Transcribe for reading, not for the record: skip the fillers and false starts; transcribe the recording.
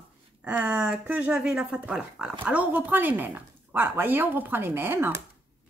Que j'avais la fat. Voilà, voilà. Alors, on reprend les mêmes. Voilà, vous voyez, on reprend les mêmes.